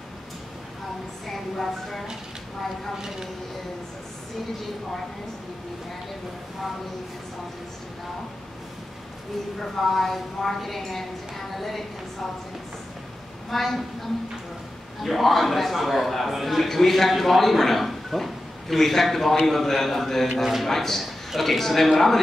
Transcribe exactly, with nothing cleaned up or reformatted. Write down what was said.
I'm Sandy Webster. My company is C to G Partners. We rebranded. We're formerly Consultants to Go. We provide marketing and analytic consultants. My, um, You're on, but it's not very loud. Can we affect the volume or no? Can we affect the volume of the, of the, the mics? Okay, so then what I'm gonna